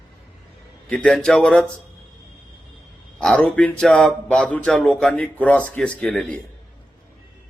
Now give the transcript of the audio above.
की त्यांच्यावरच आरोपींच्या बाजूच्या लोकांनी क्रॉस केस केलेली आहे.